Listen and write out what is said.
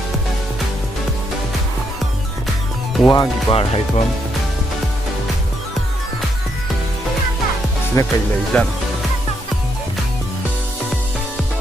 ꯋꯥꯒꯤ ꯕꯥꯔ ꯍꯥꯏꯐꯝ꯫ ꯁꯤꯅ ꯀꯩ ꯂꯩꯖꯥꯠꯅꯣ?